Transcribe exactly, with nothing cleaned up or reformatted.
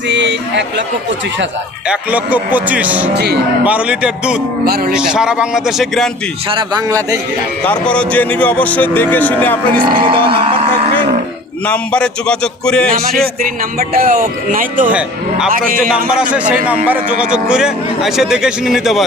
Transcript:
এক লক্ষ পঁচিশ হাজার। এক লক্ষ পঁচিশ। জি। বারো লিটার দুধ। বারো লিটার। সারা বাংলাদেশে গ্যারান্টি। সারা বাংলাদেশ গ্যারান্টি। তারপরও যে নিবে অবশ্যই দেখে শুনে আপনার স্ক্রিনে দেওয়া নাম্বার থাকবে, নাম্বারে যোগাযোগ করে এসে আমার স্ত্রীর নাম্বারটা নাই তো। হ্যাঁ, আপনার যে নাম্বার আছে সেই নাম্বারে যোগাযোগ করে এসে দেখে শুনে নিতে পারবে।